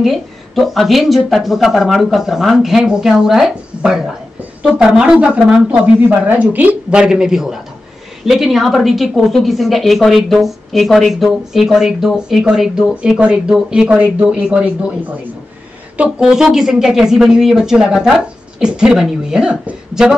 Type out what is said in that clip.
तो अगेन जो तत्व का परमाणु का क्रमांक है वो क्या हो रहा है, बढ़ रहा है। तो परमाणु का क्रमांक तो अभी भी बढ़ रहा है जो कि वर्ग में भी हो रहा था। लेकिन यहां पर देखिए कोषों की संख्या 1 और 1 2, 1 और 1 2, 1 और 1 2, 1 और 1 2, 1 और 1 2, 1 और 1 2, 1 और 1 2, 1 और 1 2। तो कोषों की संख्या कैसी बनी हुई है बच्चों, लगातार स्थिर बनी हुई है ना। जब हम